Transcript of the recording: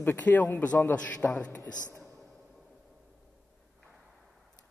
Bekehrung besonders stark ist.